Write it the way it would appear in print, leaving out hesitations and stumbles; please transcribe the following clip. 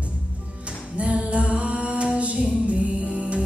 Ne laži mi.